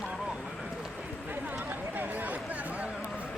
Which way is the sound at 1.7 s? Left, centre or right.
Right.